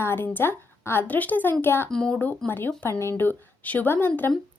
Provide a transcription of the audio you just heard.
నారింజ. అదృష్ట సంఖ్య 3 మరియు 12. శుభమంత్రం.